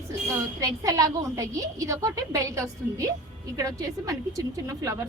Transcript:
Threads ఎలాగో ఉంటాయి. ఇది ఒకటి బెల్ట్ వస్తుంది. ఇక్కడ వచ్చేసి మనకి చిన్న చిన్న ఫ్లవర్స్.